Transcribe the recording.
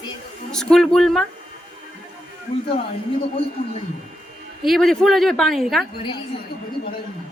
School બુલમાં? School તો અહીંની તો કોઈ સ્કૂલ નહીં. એ બધી ફૂલ જ હોય પાણી કા? તો બધી ભરાયેલી.